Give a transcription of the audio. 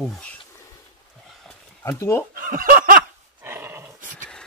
안 뜨거?